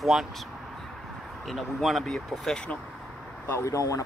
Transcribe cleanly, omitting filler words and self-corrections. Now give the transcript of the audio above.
Want, you know, we want to be a professional, but we don't want to.